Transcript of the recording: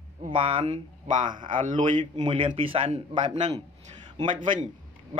បានបាទលុយ1លាន2សែនបែបហ្នឹងមិនវិញ?